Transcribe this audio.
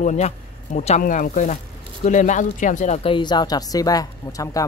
Luôn nhá. 100.000 một cây này. Cứ lên mã giúp cho em sẽ là cây dao chặt C3 100k.